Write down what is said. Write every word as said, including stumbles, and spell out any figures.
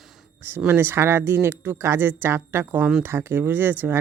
মানে সারাদিন একটু কাজের চাপটা কম থাকে, বুঝেছো? আর।